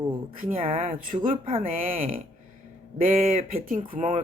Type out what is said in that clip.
그냥 죽을 판에 내 배팅 구멍을.